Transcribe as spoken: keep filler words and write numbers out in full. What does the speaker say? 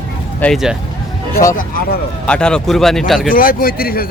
এই যে সব আঠারো। আঠারো কুরবানির টার্গেট। জুলাই পঁয়ত্রিশ।